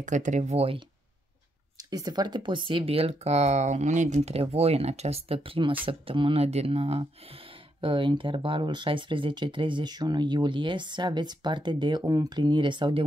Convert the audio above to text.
Către voi. Este foarte posibil ca unii dintre voi în această primă săptămână din intervalul 16-31 iulie să aveți parte de o împlinire sau de